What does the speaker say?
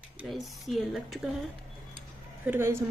Guys ये लग चुका है। फिर गाइस हम।